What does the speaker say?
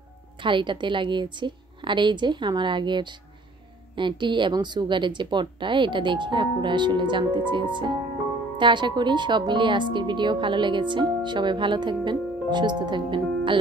খাড়িটাতে লাগিয়েছি। আর এই যে আমার আগের টি এবং সুগারের যে পটটা, এটা দেখে আপুরা আসলে জানতে চেয়েছে। তা আশা করি সব মিলিয়ে আজকের ভিডিও ভালো লেগেছে। সবাই ভালো থাকবেন, সুস্থ থাকবেন। আল্লাহ।